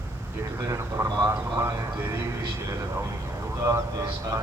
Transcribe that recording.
اک دن پرماتما نے تیری وی چھل لاہنی ہے، اوہدا دیسا۔